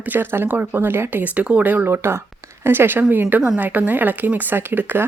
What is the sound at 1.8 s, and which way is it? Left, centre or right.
Speech, right.